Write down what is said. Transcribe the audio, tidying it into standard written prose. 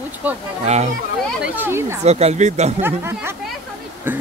Ah. Soy china. Sos calvito.